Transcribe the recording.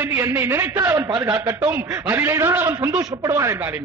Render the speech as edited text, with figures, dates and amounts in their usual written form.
என்று என்னை நினைத்தால் அவன் பாதுகாக்கட்டும், அதிலேதான் அவன் சந்தோஷப்படுவான் என்றால்.